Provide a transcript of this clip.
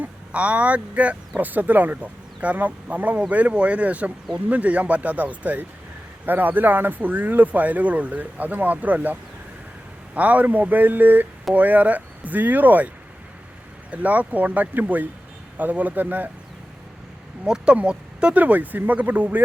ആകെ പ്രശ്നത്തിലാണ് കേട്ടോ. കാരണം നമ്മളെ മൊബൈൽ പോയതിന് ശേഷം ഒന്നും ചെയ്യാൻ പറ്റാത്ത അവസ്ഥയായി. കാരണം അതിലാണ് ഫുള്ള് ഫയലുകളുള്ളത്. അത് മാത്രമല്ല, ആ ഒരു മൊബൈലിൽ പോയാറെ സീറോ ആയി, എല്ലാ കോണ്ടാക്റ്റും പോയി. അതുപോലെ തന്നെ മൊത്തത്തിൽ പോയി. സിമ്മൊക്കെ ഇപ്പോൾ ഡ്യൂപ്ലിക്കേറ്റ്.